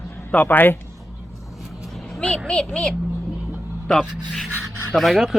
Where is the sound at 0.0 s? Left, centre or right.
Left.